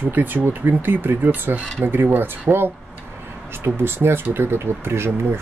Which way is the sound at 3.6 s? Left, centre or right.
Right.